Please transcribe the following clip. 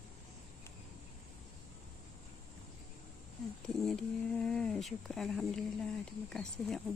Cantiknya dia. Syukur Alhamdulillah. Terima kasih ya Allah.